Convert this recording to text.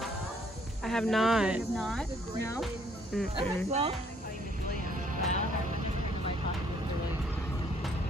I have not. You have not? No? Mm-mm. Well,